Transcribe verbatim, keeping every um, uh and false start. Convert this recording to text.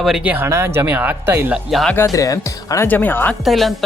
ಅವರಿಗೆ ಹಣ ಜಮೆ ಆಗ್ತಾ ಇಲ್ಲ. ಹಾಗಾದರೆ ಹಣ ಜಮೆ ಆಗ್ತಾ ಇಲ್ಲ ಅಂತ.